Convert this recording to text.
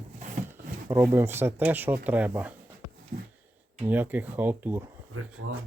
Робимо все те, що треба. Ніяких халтур. Реклама.